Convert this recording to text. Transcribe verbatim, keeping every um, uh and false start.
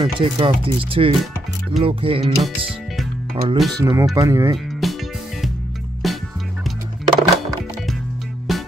Take off these two locating nuts, or loosen them up anyway.